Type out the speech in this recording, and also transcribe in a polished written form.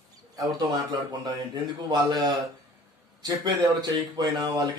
ఎవరితో మాట్లాడకుండా ఏంటి, ఎందుకు వాళ్ళ చెప్పేది ఎవరు చేయకపోయినా వాళ్ళకి.